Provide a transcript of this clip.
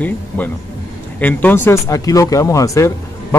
¿Sí? Bueno, entonces aquí lo que vamos a hacer,